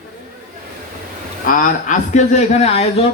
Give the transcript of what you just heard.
আর আজকে যে এখানে আয়োজক।